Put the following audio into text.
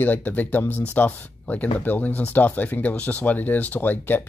Like the victims and stuff, like in the buildings and stuff. I think that was just what it is to like get